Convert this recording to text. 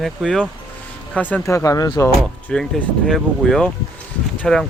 했고요. 카센터 가면서 주행 테스트 해보고요. 차량.